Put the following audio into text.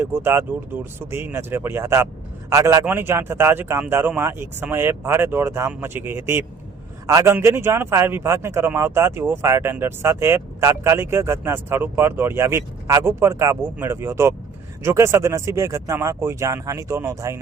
ગોતા દૂર દૂર સુધી નજરે પડ્યા હતા. આગ લાગવાની જાણ થતાં જ કામદારોમાં એક સમયે ભારે દોડધામ મચી ગઈ હતી. આગ અંગેની જાણ ફાયર વિભાગને કરવામાં આવતા તેઓ ફાયર ટેન્ડર સાથે તાત્કાલિક ઘટના સ્થળ ઉપર દોડી આવી આગ ઉપર કાબુ મેળવ્યો હતો. જોકે સદનસીબે ઘટનામાં કોઈ જાનહાનિ તો નોંધાઈ.